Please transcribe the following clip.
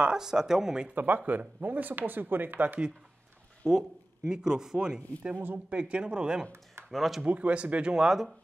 Mas até o momento tá bacana. Vamos ver se eu consigo conectar aqui o microfone e temos um pequeno problema. Meu notebook USB de um lado,